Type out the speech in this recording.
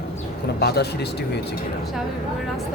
কোনো বাধা সৃষ্টি হয়েছে কিনা? স্বাভাবিকভাবে রাস্তা।